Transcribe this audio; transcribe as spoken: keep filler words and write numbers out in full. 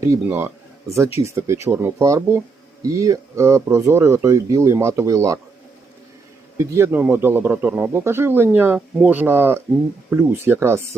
Потрібно зачистити чорну фарбу і е, прозорий отой білий матовий лак. Під'єднуємо до лабораторного блока живлення, можна плюс якраз.